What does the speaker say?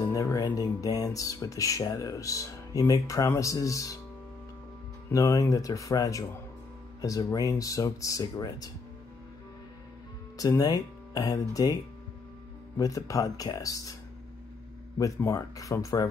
A never-ending dance with the shadows. You make promises knowing that they're fragile as a rain-soaked cigarette. Tonight, I had a date with the podcast with Mark from Forever.